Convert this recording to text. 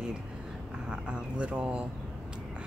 A little